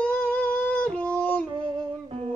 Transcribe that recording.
La, la, la.